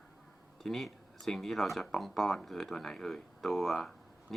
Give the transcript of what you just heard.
ทีนี้สิ่งที่เราจะป้อนคือตัวไหนเอ่ย ตัว